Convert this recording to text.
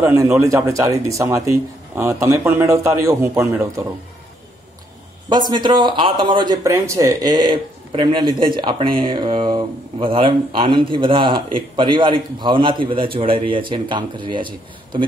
અને નોલેજ આપણે ચારે દિશામાંથી તમે પણ મેળવતા રહ્યો, હું પણ મેળવતો રહું. બસ મિત્રો, આ તમારો જે પ્રેમ છે એ પ્રેમને લીધે જ આપણે વધારે આનંદથી બધા એક પારિવારિક ભાવનાથી બધા જોડાઈ રહ્યા છીએ અને કામ કરી રહ્યા છીએ. તો.